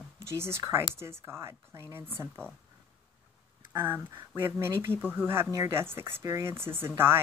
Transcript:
Jesus Christ is God, plain and simple. We have many people who have near-death experiences and die.